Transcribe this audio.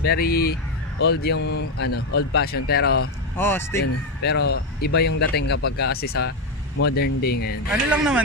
Very old yung ano, old fashion pero Oh, stick. Yun, pero iba yung dating kapag kasi sa modern day ngayon. Ano lang naman.